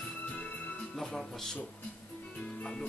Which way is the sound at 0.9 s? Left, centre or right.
Centre.